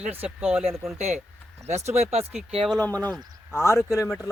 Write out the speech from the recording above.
చెప్పుకోవాలి అనుకుంటే వెస్ట్ బైపాస్కి కేవలం మనం 6 కిలోమీటర్ల.